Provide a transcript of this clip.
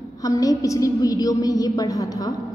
हमने पिछली वीडियो में ये पढ़ा था।